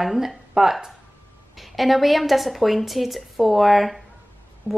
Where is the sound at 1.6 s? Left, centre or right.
Centre.